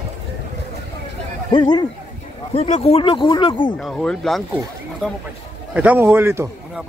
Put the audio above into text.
Uy, uy, uy, blanco, uy, blanco, uy, blanco. Joel Blanco. Ahí estamos, Joelito.